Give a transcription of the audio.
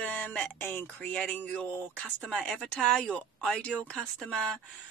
And creating your customer avatar, your ideal customer.